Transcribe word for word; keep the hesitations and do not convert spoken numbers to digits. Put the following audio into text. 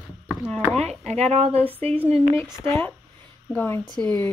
All right, I got all those seasoning mixed up. I'm going to